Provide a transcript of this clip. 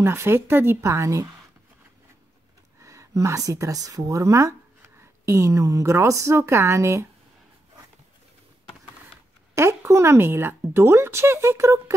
Una fetta di pane, ma si trasforma in un grosso cane. Ecco una mela dolce e croccante.